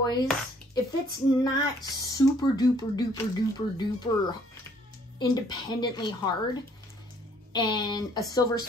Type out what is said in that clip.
If it's not super duper duper duper duper independently hard and a silver